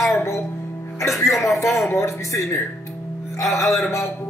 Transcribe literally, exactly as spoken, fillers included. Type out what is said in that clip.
Hour, bro. I just be on my phone, bro. I just be sitting there. I, I let him out.